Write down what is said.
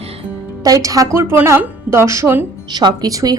তাই ঠাকুর প্রণাম, দর্শন সব কিছুই।